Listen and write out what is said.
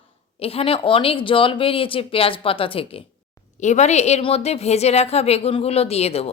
এখানে অনেক জল বেরিয়েছে পেঁয়াজ পাতা থেকে। এবারে এর মধ্যে ভেজে রাখা বেগুনগুলো দিয়ে দেবো।